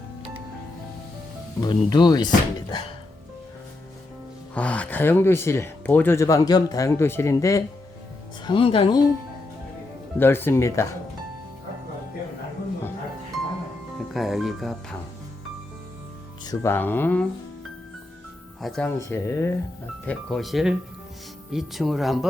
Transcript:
문도 있습니다. 아, 다용도실, 보조주방 겸 다용도실인데 상당히 넓습니다. 그러니까 여기가 방, 주방, 화장실, 앞에 거실, 2층으로 한번.